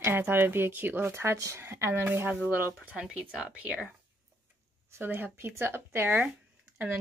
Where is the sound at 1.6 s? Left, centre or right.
Right.